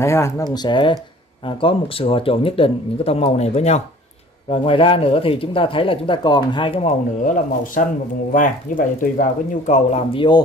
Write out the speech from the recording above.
Thấy ha, nó cũng sẽ có một sự hòa trộn nhất định những cái tông màu này với nhau. Rồi ngoài ra nữa thì chúng ta thấy là chúng ta còn hai cái màu nữa là màu xanh và màu vàng. Như vậy tùy vào cái nhu cầu làm video.